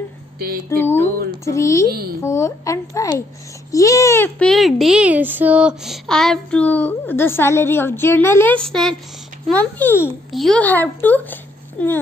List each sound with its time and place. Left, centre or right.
0.7 s a woman's voice: centre
1.9 s a child's voice: right
2.2 s a child's voice: centre